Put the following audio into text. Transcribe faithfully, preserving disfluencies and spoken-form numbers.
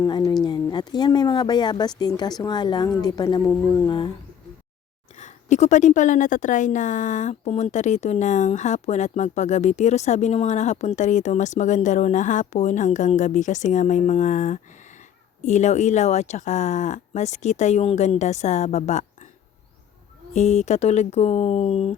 Ano niyan. At ayan, may mga bayabas din, kaso nga lang hindi pa namumunga. Di ko pa din pala natatry na pumunta rito ng hapon at magpagabi. Pero sabi ng mga nakapunta rito, mas maganda raw na hapon hanggang gabi kasi nga may mga ilaw-ilaw at saka mas kita yung ganda sa baba. Eh, katulad kong